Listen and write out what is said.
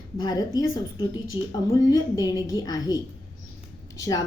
भारतीय संस्कृतीची अमूल्य देणगी आहे. श्रावण.